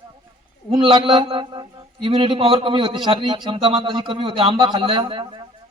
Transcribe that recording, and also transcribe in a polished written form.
ऊन लागलं, immunity power कमी होते, शारीरिक क्षमता माणसाची कमी होते. आंबा खाल्ल्या.